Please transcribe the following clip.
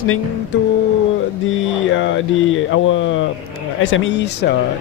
Listening to our SMEs.